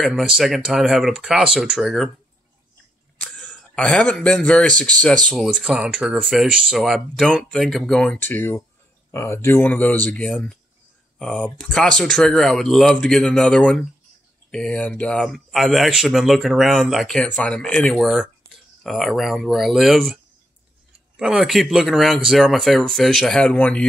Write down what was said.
and my second time having a Picasso trigger. I haven't been very successful with clown triggerfish, so I don't think I'm going to do one of those again. Picasso trigger, I would love to get another one. And I've actually been looking around. I can't find them anywhere around where I live. But I'm going to keep looking around because they are my favorite fish. I had one